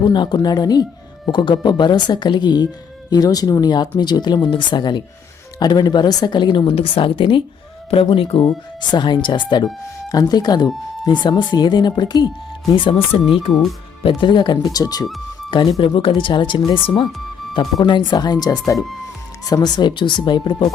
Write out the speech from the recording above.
నాకున్నాడు అని ఒక గొప్ప భరోసా కలిగి ఈరోజు నువ్వు నీ ఆత్మీయ జీవితంలో ముందుకు సాగాలి. అటువంటి భరోసా కలిగి నువ్వు ముందుకు సాగితేనే ప్రభు నీకు సహాయం చేస్తాడు. అంతేకాదు, నీ సమస్య ఏదైనప్పటికీ నీ సమస్య నీకు పెద్దదిగా కనిపించవచ్చు, కానీ ప్రభువుకి అది చాలా చిన్నదే సుమా. తప్పకుండా ఆయన సహాయం చేస్తాడు. సమస్య వైపు చూసి భయపడిపోకుండా.